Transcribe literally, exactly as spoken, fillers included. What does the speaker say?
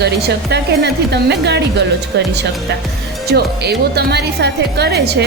કરી શકતા કે નથી તમને ગાળી ગલોચ કરી શકતા. જો એવું તમારી સાથે કરે છે.